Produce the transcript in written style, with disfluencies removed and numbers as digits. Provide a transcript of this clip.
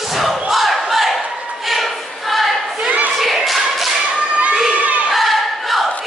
Show our play. It's time to cheer. We have no.